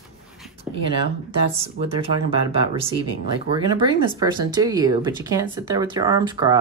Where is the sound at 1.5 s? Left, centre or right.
Centre.